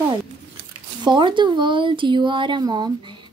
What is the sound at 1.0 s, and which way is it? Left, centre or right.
Speech, centre.